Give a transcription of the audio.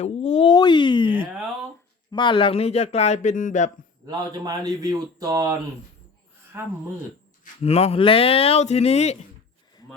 อุ้ย แล้ว บ้านหลังนี้จะกลายเป็นแบบ เราจะมารีวิวตอนค่ำมืด เนาะแล้วทีนี้